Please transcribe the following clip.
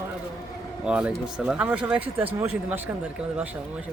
ওয়ালাইকুম আসসালাম। আমরা সবাই একসাথে আসি ময়মনসিংহ মাসকান্দা আর কি, আমাদের বাসা।